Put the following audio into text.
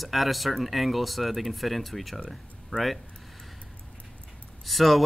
at a certain angle so that they can fit into each other, right? So